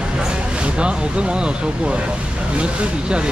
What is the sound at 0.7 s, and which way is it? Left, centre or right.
Speech, right.